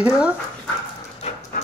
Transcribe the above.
Her.